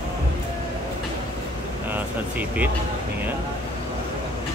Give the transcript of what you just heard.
Sansipit. Ayan.